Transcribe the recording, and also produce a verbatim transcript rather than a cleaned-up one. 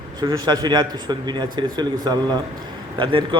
শ্বশুর শাশুড়ি আত্মীয় স্বজন দুনিয়া ছেড়ে চলে গেছে আল্লাহ, তাদেরকে।